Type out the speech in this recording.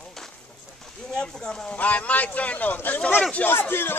Alright, my turn now.